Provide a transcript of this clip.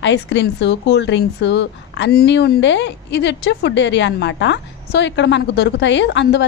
Ice creams, cool drinks అన్నీ ఉండే ఇది వచ్చి ఫుడ్ ఏరియా అనమాట. సో ఇక్కడ మనకు దొరుకుతాయి. అందువల్ల.